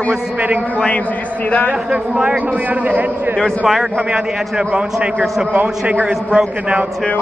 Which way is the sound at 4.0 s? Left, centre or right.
Right.